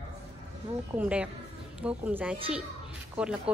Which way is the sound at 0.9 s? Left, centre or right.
Centre.